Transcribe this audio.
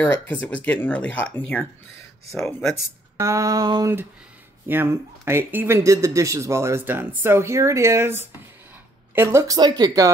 Up because it was getting really hot in here. So let's pound. Yeah, I even did the dishes while I was done. So here it is. It looks like it got